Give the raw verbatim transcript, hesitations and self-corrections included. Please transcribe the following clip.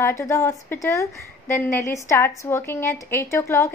To the hospital. Then Nelly starts working at eight o'clock.